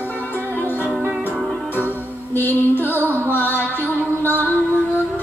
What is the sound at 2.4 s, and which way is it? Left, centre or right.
Music, left.